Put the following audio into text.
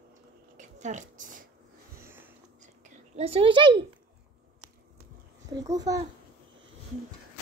كثرت. لا أسوي شيء بالقوفة.